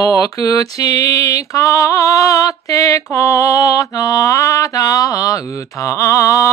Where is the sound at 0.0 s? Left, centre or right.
Left.